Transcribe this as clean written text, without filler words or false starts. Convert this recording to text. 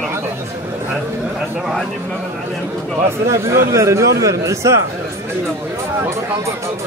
Basına bir yol verin, yol verin. İsa.